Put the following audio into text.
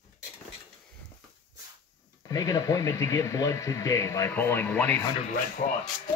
Make an appointment to give blood today by calling 1-800-RED-CROSS.